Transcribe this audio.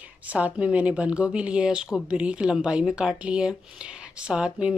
साथ में मैंने बंद गोभी लिया है, उसको बारीक लंबाई में काट लिया है। साथ में।